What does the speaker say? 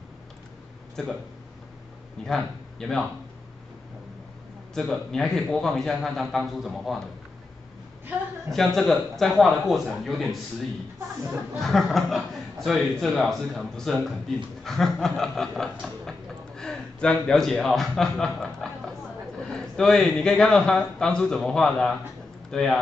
这个，你看有没有？这个你还可以播放一下，看他当初怎么画的。像这个在画的过程有点迟疑，所以这个老师可能不是很肯定。这样了解哈。对，你可以看到他当初怎么画的啊，对呀。